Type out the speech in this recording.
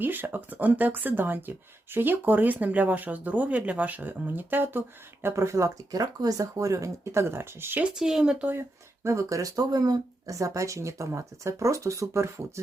Більше антиоксидантів, що є корисним для вашого здоров'я, для вашого імунітету, для профілактики ракових захворювань і так далі. Ще з цією метою ми використовуємо запечені томати. Це просто суперфуд.